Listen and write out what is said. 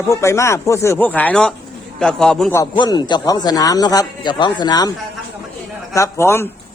ผู้ไปมาผู้ซื้อผู้ขายเนาะก็ขอบุญขอบคุณเจ้าของสนามเนาะครับเจ้าของสนาม ครับผม